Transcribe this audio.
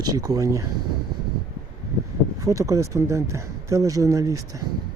Очікуванні. Фотокореспонденти, тележурналісти.